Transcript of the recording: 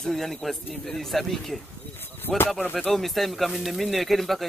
Vizuri, yani kwa isabike. Weka hapo napeleka huyu mistari mika minne minne, wekeni mpaka.